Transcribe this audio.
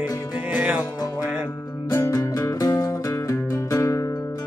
In the wind.